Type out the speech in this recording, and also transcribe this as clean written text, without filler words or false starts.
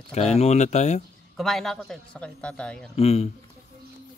Kain muna tayo. Kumain na ako tayo sa kay tatay.